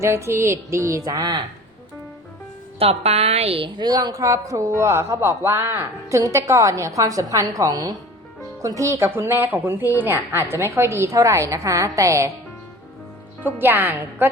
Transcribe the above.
เรื่องที่ดีจ้า ต่อไปเรื่องครอบครัวเขาบอกว่าถึงแต่ก่อนเนี่ยความสัมพันธ์ของ คุณพี่กับคุณแม่ของคุณพี่เนี่ยอาจจะไม่ค่อยดีเท่าไหร่นะคะ แต่ ทุกอย่างก็